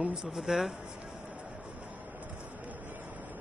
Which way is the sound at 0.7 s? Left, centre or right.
Right.